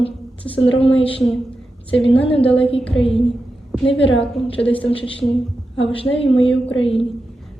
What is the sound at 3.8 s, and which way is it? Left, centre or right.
A woman's voice, left.